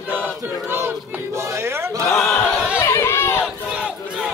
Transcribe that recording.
Of the road we walk.